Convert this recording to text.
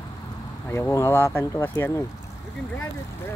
Ayaw kong hawakan to kasi ano eh. You can drive it there.